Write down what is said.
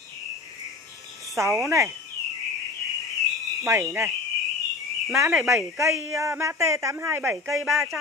6 này. 7 này. Mã này 7 cây, mã T82 7 cây 300.